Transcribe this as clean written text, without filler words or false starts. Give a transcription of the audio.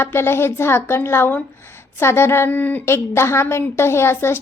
आपल्याला हे झाकण लावून साधारण एक 10 मिनटं हे असं.